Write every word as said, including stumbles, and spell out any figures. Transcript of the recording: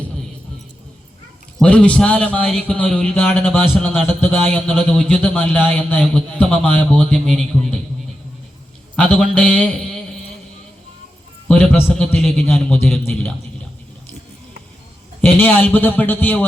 ഒരു വിശാലമായിരിക്കുന്ന ഒരു ഉദ്ഘാടന ഭാഷണം നടത്തുക എന്നുള്ളത് ഉചിതമല്ല എന്ന ഉത്തമമായ ബോധ്യം എനിക്കുണ്ട്. അതുകൊണ്ട് ഒരു പ്രസംഗത്തിലേക്ക് ഞാൻ മുതിരുന്നില്ല. എന്നെ അത്ഭുതപ്പെടുത്തിയ.